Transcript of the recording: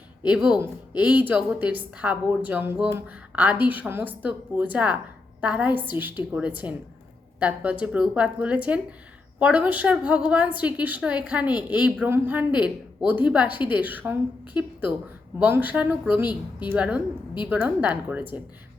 এবং এই জগতের স্থাবর জঙ্গম আদি সমস্ত প্রজা তারাই সৃষ্টি করেছেন। তাৎপর্যে প্রভুপাদ বলেছেন, পরমেশ্বর ভগবান শ্রীকৃষ্ণ এখানে এই ব্রহ্মাণ্ডের অধিবাসীদের সংক্ষিপ্ত বংশানুক্রমিক বিবরণ দান করেছেন।